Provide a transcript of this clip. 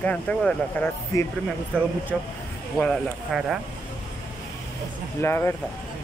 Encanta Guadalajara, siempre me ha gustado mucho Guadalajara, la verdad.